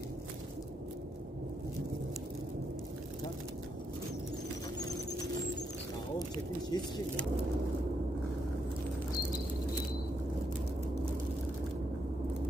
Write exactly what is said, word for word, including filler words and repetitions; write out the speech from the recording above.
Ya oğlum çektiğin şeyi sikeyim ya.